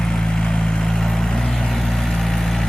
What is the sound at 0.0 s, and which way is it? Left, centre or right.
Vehicle, centre.